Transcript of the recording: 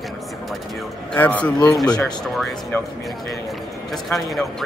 With people like you. Absolutely. To share stories, you know, communicating and just kind of, you know,